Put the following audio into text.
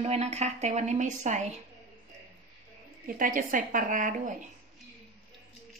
ด้วยนะคะ แต่วันนี้ไม่ใส่ พี่ตาจะใส่ปลาร้าด้วย